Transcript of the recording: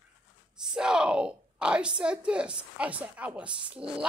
So I said this. I said I will slap.